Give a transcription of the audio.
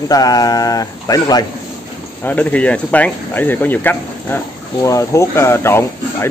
Chúng ta tẩy một lần đến khi xuất bán. Tẩy thì có nhiều cách, mua thuốc trộn tẩy.